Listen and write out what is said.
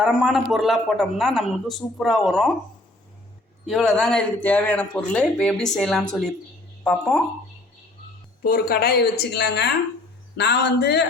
தரமான பொருளாக போட்டோம்னா நம்மளுக்கு சூப்பராக வரும். இவ்வளோ தாங்க இதுக்கு தேவையான பொருள். இப்போ எப்படி செய்யலாம்னு சொல்லி பார்ப்போம். இப்போ ஒரு கடாயை வச்சுக்கலாங்க. நான் வந்து